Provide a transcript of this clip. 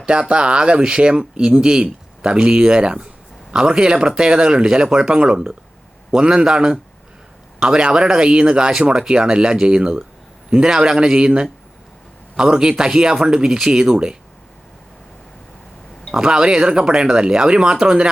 പറ്റാത്ത ആകെ വിഷയം ഇന്ത്യയിൽ തബ്ലീഗുകാരാണ്. അവർക്ക് ചില പ്രത്യേകതകളുണ്ട്, ചില കുഴപ്പങ്ങളുണ്ട്. ഒന്നെന്താണ്? അവരവരുടെ കയ്യിൽ നിന്ന് കാശ് മുടക്കിയാണ് എല്ലാം ചെയ്യുന്നത്. എന്തിനാണ് അവരങ്ങനെ ചെയ്യുന്നത്? അവർക്ക് ഈ തഹിയ ഫണ്ട് പിരിച്ച് ചെയ്തുകൂടെ? അപ്പോൾ അവരെ എതിർക്കപ്പെടേണ്ടതല്ലേ? അവർ മാത്രം എന്തിനാ?